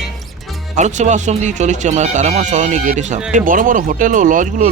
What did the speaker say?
ভারত সেবা আশ্রম দিয়ে চলে এসেছি আমরা তারামা সরণি গেটের সামনে। এই বড় বড় হোটেল ও লজগুলো।